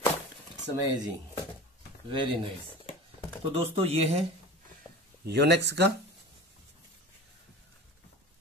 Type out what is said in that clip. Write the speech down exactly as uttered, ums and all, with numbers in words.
It's amazing, very nice. तो दोस्तों ये है योनेक्स का।